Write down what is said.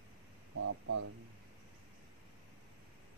Mau apa?